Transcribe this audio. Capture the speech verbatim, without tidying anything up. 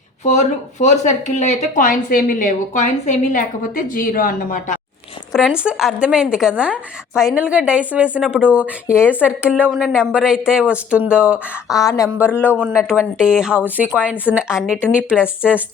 Four four సర్కిల్లో అయితే coins ఏమీ లేవు. కాయిన్స్ ఏమీ లేకపోతే జీరో అన్నమాట. ఫ్రెండ్స్, అర్థమైంది కదా? ఫైనల్గా డైస్ వేసినప్పుడు ఏ సర్కిల్లో ఉన్న నెంబర్ అయితే వస్తుందో ఆ నెంబర్లో ఉన్నటువంటి హౌసీ కాయిన్స్ అన్నిటినీ ప్లస్ చేస్తే.